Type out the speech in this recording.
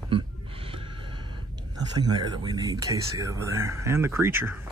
Nothing there that we need. Casey over there. And the creature.